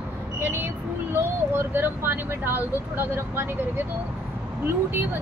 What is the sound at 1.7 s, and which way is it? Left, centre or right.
Speech, right.